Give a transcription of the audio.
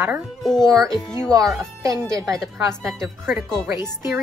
Or if you are offended by the prospect of critical race theory.